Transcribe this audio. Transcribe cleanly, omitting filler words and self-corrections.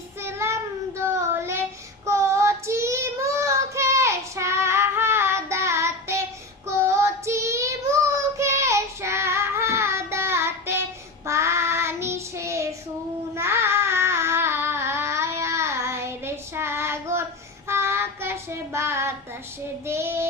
ইসলাম দোলে, কচি মুখে শাহাদাতে, কচি মুখে শাহাদাতে, পানি সে শুনায় রে সাগর, আকাশে বাতাসে দে।